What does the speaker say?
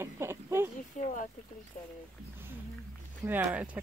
Did you feel how ticklish that is? Yeah, it.